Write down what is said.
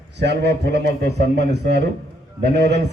శాల్వా పూలమాలతో సన్మానిస్తున్నారు. ధన్యవాదాలు.